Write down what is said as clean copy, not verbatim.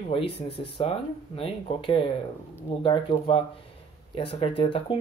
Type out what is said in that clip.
Aí, se necessário, né? Em qualquer lugar que eu vá, essa carteira tá comigo.